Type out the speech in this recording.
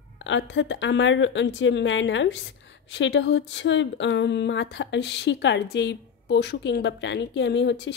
অর্থাৎ আমার যে ম্যানার্স সেটা হচ্ছে মাথা শিকার, যেই পশু কিংবা প্রাণীকে আমি হচ্ছে।